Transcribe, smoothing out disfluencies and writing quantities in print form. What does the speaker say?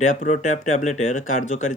ড্যাপ্রোট্যাব ট্যাবলেটের কার্যকারিতা।